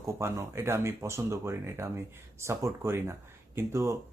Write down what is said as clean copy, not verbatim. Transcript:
কোপানো, এটা আমি পছন্দ করি না, এটা আমি সাপোর্ট করি না। কিন্তু